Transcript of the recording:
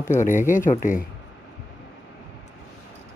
पे हो रही है क्या छोटी?